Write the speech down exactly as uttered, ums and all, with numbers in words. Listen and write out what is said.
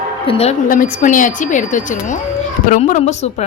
இந்த அளவுக்கு நல்லா மிக்ஸ் பண்ணியாச்சு. இப்போ எடுத்து வச்சுருவோம். இப்போ ரொம்ப ரொம்ப சூப்பரான.